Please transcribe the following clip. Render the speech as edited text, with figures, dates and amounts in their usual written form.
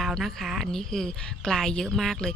วนะคะ อันนี้คือกลายเยอะมากเลย